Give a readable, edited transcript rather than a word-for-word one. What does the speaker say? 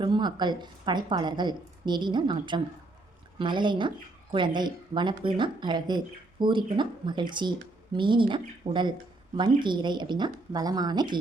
பிரம்மாக்கள் படைப்பாளர்கள். நெடினா நாற்றம். மழலைனா குழந்தை. வனப்புனா அழகு. பூரிப்புனா மகிழ்ச்சி. மேனினா உடல். வன்கீரை அப்படின்னா வளமான கீரை.